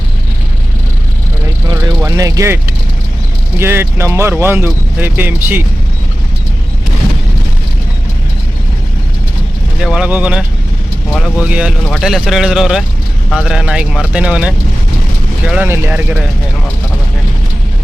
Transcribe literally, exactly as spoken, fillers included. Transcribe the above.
ಐತೆ ನೋಡ್ರಿ ಒಂದನೇ gate, gate number ಒಂದು A P M C. ಇಲ್ಲೇ ಒಳಗೆ ಹೋಗೋಣ. ಒಳಗೆ ಹೋಗಿ ಅಲ್ಲಿ ಒಂದು ಹೋಟೆಲ್ ಹೆಸರು ಹೇಳಿದ್ರು ಅವ್ರೆ, ಆದ್ರೆ ನಾ ಈಗ ಮರ್ತೇನೆ ಅವನೇ. ಕೇಳೋಣ ಇಲ್ಲಿ ಯಾರಿಗಾರ ಏನು ಮಾಡ್ತಾರ.